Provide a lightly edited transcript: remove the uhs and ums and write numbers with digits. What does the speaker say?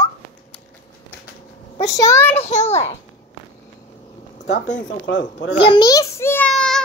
Rashawn Hiller. Stop being so close. Put it up. Yamicia.